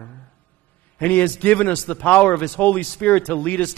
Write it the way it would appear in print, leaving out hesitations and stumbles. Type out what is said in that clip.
And He has given us the power of His Holy Spirit to lead us.